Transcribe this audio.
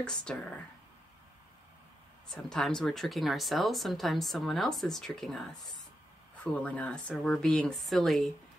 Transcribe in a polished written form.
Trickster. Sometimes we're tricking ourselves, sometimes someone else is tricking us, fooling us, or we're being silly.